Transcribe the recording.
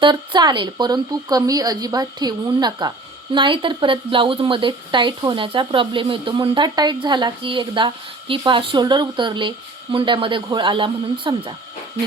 तर चालेल, परंतु कमी अजिबात ठेवू नका, नाहीतर परत ब्लाऊजमध्ये टाईट होण्याचा प्रॉब्लेम येतो. मुंडा टाईट झाला की एकदा की पहा शोल्डर उतरले, मुंड्यामध्ये घोळ आला म्हणून समजा. मी.